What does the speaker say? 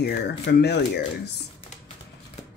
Here, familiars.